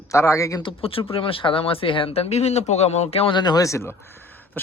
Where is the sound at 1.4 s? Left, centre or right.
Left.